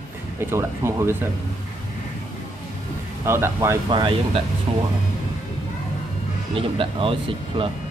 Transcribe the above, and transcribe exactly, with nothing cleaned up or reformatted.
ហើយចូលដាក់ឈ្មោះវាសិនហើយដាក់ Wi-Fi យើងដាក់ឈ្មោះនេះខ្ញុំដាក់ឲ្យ six plus។